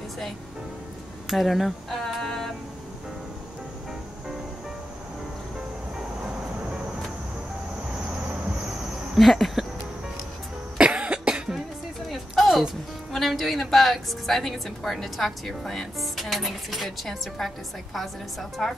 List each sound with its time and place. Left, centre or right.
1.3 s a sound: centre
9.1 s speech: centre
10.8 s cough: right
12.1 s music: centre
13.1 s a woman's voice: centre